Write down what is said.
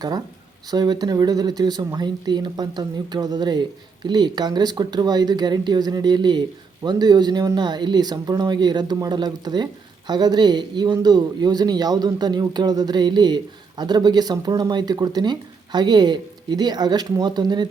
ನಮಸ್ಕಾರ. ಸೊ ಇವತ್ತಿನ ವಿಡಿಯೋದಲ್ಲಿ ತಿಳಿಸುವ ಮಾಹಿತಿ ಏನಪ್ಪ ಅಂತ ನೀವು ಕೇಳೋದಾದರೆ, ಇಲ್ಲಿ ಕಾಂಗ್ರೆಸ್ ಕೊಟ್ಟಿರುವ 5 ಗ್ಯಾರಂಟಿ ಯೋಜನೆಯಡಿಯಲ್ಲಿ ಒಂದು ಯೋಜನೆಯನ್ನು ಇಲ್ಲಿ ಸಂಪೂರ್ಣವಾಗಿ ರದ್ದು ಮಾಡಲಾಗುತ್ತದೆ. ಹಾಗಾದರೆ ಈ ಒಂದು ಯೋಜನೆ ಯಾವುದು ಅಂತ ನೀವು ಕೇಳೋದಾದರೆ, ಇಲ್ಲಿ ಅದರ ಬಗ್ಗೆ ಸಂಪೂರ್ಣ ಮಾಹಿತಿ ಕೊಡ್ತೀನಿ. ಹಾಗೆಯೇ ಇದೇ ಆಗಸ್ಟ್ 31ನೇ.